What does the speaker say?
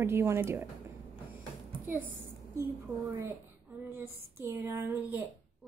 Or do you want to do it? Just you pour it. I'm just scared I'm gonna get.